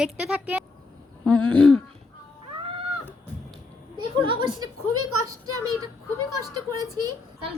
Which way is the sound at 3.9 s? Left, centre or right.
Right.